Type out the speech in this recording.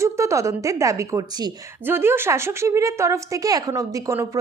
উপযুক্ত তদন্তের দাবি করছি। যদিও শাসক শিবিরের তরফ থেকে এখন অবধি কোনো